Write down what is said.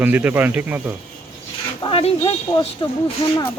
দিতে পারেন ঠিক মতো? পারি ভাই, কষ্ট বুঝো না।